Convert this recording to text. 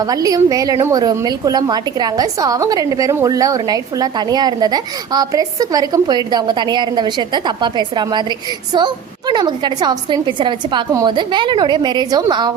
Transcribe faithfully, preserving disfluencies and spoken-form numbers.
வள்ளியும் வேலனும் ஒரு மில்குள்ள மாட்டிக்கிறாங்க. ஸோ அவங்க ரெண்டு பேரும் உள்ள ஒரு நைட் ஃபுல்லாக தனியாக இருந்ததை ப்ரெஸ்ஸுக்கு வரைக்கும் போயிடுது, அவங்க தனியாக இருந்த விஷயத்த தப்பாக பேசுகிற மாதிரி. ஸோ இப்போ நமக்கு கிடைச்ச ஆஃப் ஸ்க்ரீன் பிக்சரை வச்சு பார்க்கும்போது வேலனுடைய மேரேஜும்.